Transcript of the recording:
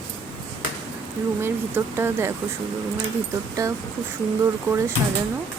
রুমের ভিতরটা দেখো শুধু, রুমের ভিতরটা খুব সুন্দর করে সাজানো।